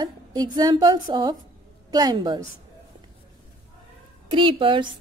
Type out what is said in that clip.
Examples of climbers. Creepers.